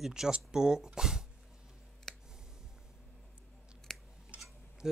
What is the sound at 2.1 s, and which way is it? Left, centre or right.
Clicking, centre.